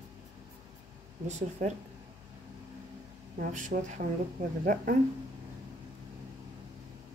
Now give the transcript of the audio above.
بصوا الفرق، معرفش واضحة عندكم ولا لأ.